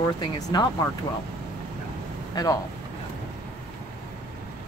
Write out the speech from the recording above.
Thing is not marked well. No. At all. No.